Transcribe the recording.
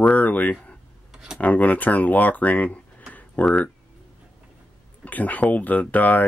Rarely I'm going to turn the Lokring where it can hold the die